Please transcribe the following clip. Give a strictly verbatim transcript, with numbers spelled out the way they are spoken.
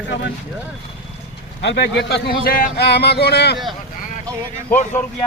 હાલ ભાઈ, gate pass નું શું છે? આમાં કોને? સોળસો રૂપિયા.